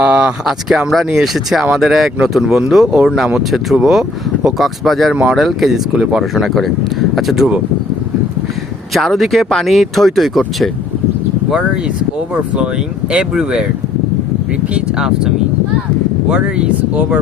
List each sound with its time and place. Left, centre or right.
0.0 s speech: right
0.9 s speech: centre
6.0 s speech: centre
6.3 s speech: centre
8.9 s speech: centre
13.3 s speech: centre
14.9 s speech: centre
16.3 s speech: right